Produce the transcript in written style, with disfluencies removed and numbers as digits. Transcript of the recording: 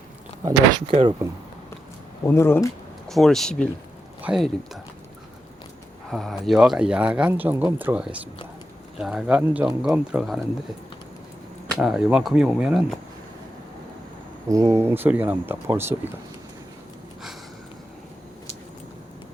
안녕하십니까 여러분. 오늘은 9월 10일 화요일입니다. 야간 점검 들어가겠습니다. 야간 점검 들어가는데, 요만큼이 오면은 웅 소리가 납니다. 벌 소리가.